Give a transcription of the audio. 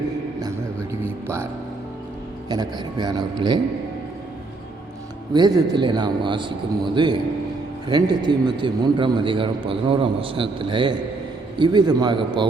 நம்மை விடுவிப்பார். எனக்கு அருமையானவர்களே, வேதத்தில் நாம் வாசிக்கும் போது 2 தீமோத்தேயு 3ஆம் அதிகாரம் 11ஆம் வசனத்தில் இவ்விதமாக.